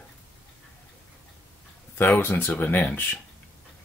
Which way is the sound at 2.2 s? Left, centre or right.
Left.